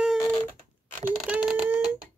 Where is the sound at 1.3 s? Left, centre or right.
Centre.